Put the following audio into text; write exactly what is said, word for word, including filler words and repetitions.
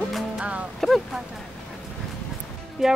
Oh, Come on. Yeah.